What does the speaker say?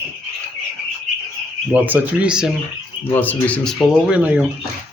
28, 28 з половиною.